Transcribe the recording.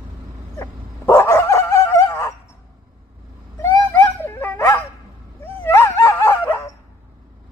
(no speech)